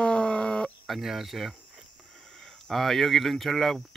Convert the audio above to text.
안녕하세요. 여기는 전라북도.